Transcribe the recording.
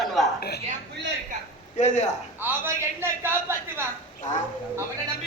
பண்ணுவா? என் புள்ள இருக்கான். எது? அவன் என்ன காப்பாத்துவான். ஆ? அவனை நம்பி.